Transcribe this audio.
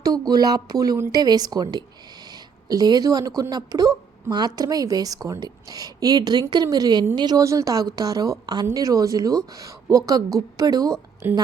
గులాబ్ పూలు ఉంటే వేసుకోండి, లేదు అనుకున్నప్పుడు మాత్రమే ఇవి వేసుకోండి. ఈ డ్రింక్ని మీరు ఎన్ని రోజులు తాగుతారో అన్ని రోజులు ఒక గుప్పెడు.